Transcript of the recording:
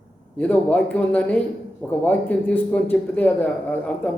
ఏదో వాక్యం ఉందని ఒక వాక్యం తీసుకొని చెప్తే అది అంత.